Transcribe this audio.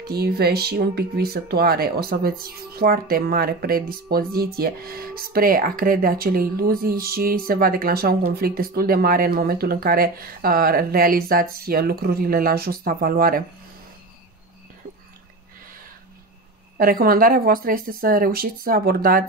Și un pic visătoare. O să aveți foarte mare predispoziție spre a crede acele iluzii și se va declanșa un conflict destul de mare în momentul în care realizați lucrurile la justa valoare. Recomandarea voastră este să reușiți să abordați